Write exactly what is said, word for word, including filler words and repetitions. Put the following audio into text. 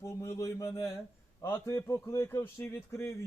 Помилуй мене, а ти, покликавши, відкрив.